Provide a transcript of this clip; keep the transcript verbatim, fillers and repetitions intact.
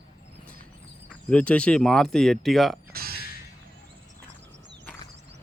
ఇది వచ్చేసి మారుతి ఎర్టిగా.